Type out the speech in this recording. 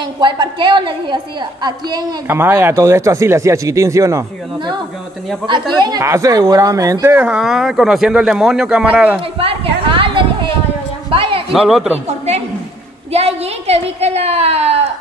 ¿En cuál parqueo? Le dije así, aquí en el... Camarada, todo esto así le hacía chiquitín, ¿sí o no? Sí, yo no tenía por qué estar aquí. Ah, seguramente, ajá, conociendo el demonio, camarada. Aquí en el parque, ah, le dije, vaya. No, el otro. Y corté. De allí que vi que la...